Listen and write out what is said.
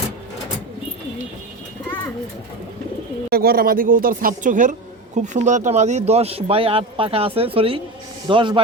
গররা মাদি কবুতর সাপ চোখের, খুব সুন্দর একটা মাদি, 10/8 পাখা আছে, সরি 10।